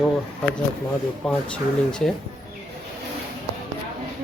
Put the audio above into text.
રાજનાથ મહાદેવ, 5 શિવલિંગ છે.